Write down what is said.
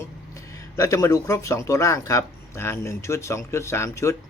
เราจะมาดูครบ 2 ตัวล่างครับนะ1ชุด 2 ชุด 3 ชุด